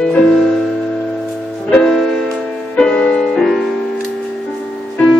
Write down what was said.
(no speech)